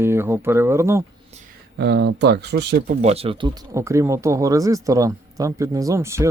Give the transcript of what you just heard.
Його переверну. Так, що ще побачив? Тут, окрім того резистора, там під низом ще